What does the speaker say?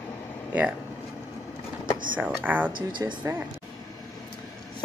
Yeah. So I'll do just that.